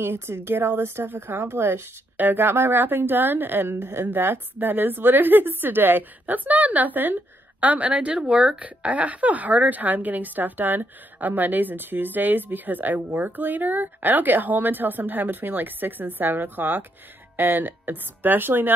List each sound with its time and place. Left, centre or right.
0.0 s a woman's voice: right
8.3 s speech: centre
8.5 s a woman's voice: right